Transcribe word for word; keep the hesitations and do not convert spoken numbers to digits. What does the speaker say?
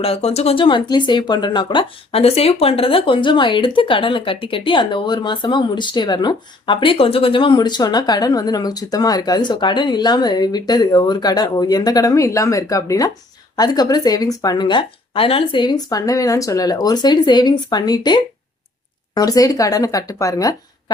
கொஞ்சம் கொஞ்சம் monthly save பண்றோம்னா கூட அந்த சேவ் பண்றத கொஞ்சமா எடுத்து கடனை கட்டி கட்டி அந்த ஒவ்வொரு மாசமா முடிச்சுட்டே வரணும். அப்படியே கொஞ்சம் கொஞ்சமா முடிச்சோம்னா கடன் வந்து நமக்கு சுத்தமா இருக்காது. ஸோ கடன் இல்லாம விட்டது, ஒரு கடன் எந்த கடனும் இல்லாம இருக்கு அப்படின்னா அதுக்கப்புறம் சேவிங்ஸ் பண்ணுங்க. அதனால சேவிங்ஸ் பண்ண வேணாம்னு சொல்லல. ஒரு சைடு சேவிங்ஸ் பண்ணிட்டு ஒரு சைடு கடனை கட்டு பாருங்க.